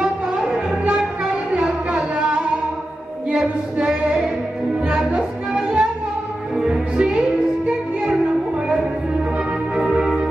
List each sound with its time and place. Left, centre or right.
0.0 s music: centre
1.9 s music: centre
9.9 s music: centre